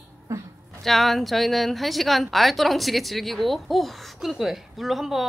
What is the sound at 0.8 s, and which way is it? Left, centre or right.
A woman's voice, centre.